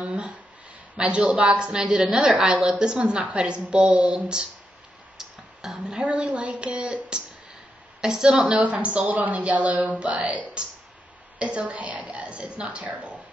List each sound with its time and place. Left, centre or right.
0.0 s a woman's voice: right
1.5 s a woman's voice: right
5.1 s a sound: centre
5.9 s a woman's voice: right
9.0 s a woman's voice: right